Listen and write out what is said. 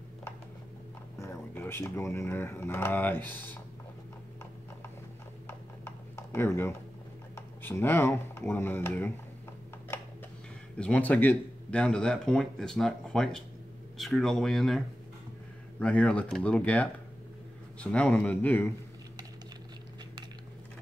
There we go. She's going in there. Nice. There we go. So now what I'm going to do is once I get down to that point, it's not quite screwed all the way in there. Right here, I left a little gap. So now what I'm going to do